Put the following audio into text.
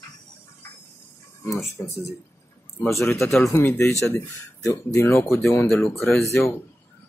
Nu știu cum să zic. Majoritatea lumii de aici, din locul de unde lucrez eu,